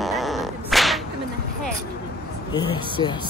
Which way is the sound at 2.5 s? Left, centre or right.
Centre.